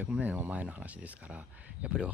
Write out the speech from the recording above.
年も前の話ですから、やっぱり。